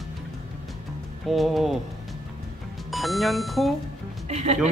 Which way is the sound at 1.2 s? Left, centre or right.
Centre.